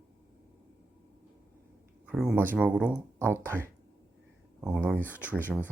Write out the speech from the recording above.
그리고 마지막으로 outer thigh 엉덩이 수축해주면서.